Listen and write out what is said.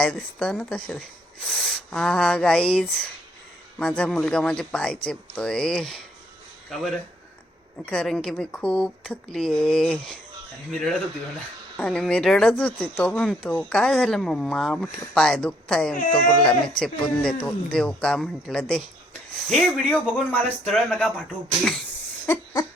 दिसतं ना तसे. हा हा गाईज, माझा मुलगा माझे पाय चेपतोय. का बरं? कारण की मी खूप थकली आहे. आणि मी रडत होती म्हणा. आणि मी रडत होती. तो म्हणतो, काय झालं मम्मा? म्हटलं, पाय दुखताय. तो बोलला, मी चेपून देतो, देऊ का? म्हटलं, दे. हे व्हिडिओ बघून मला स्थळ नका पाठवू प्लीज.